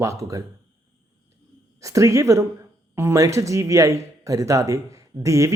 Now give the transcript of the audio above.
വാക്കുകൾ. സ്ത്രീയെ വെറും മനുഷ്യജീവിയായി കരുതാതെ ദേവി.